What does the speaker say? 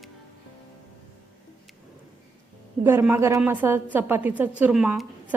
गरमागरम असा चपातीचा चुरमा.